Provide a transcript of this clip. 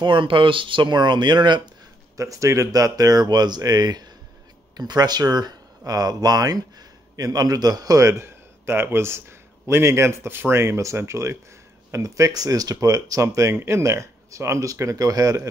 Forum post somewhere on the internet that stated that there was a compressor line in under the hood that was leaning against the frame essentially. And the fix is to put something in there. So I'm just going to go ahead.